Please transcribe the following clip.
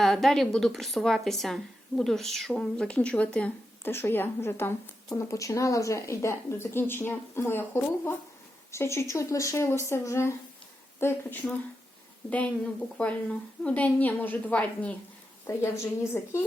Далі буду просуватися, буду що, закінчувати те, що я вже там починала, вже йде до закінчення моя хоругва. Ще чуть-чуть лишилося вже виключно день, ну буквально, ну день ні, може 2 дні, та я вже її закінчу.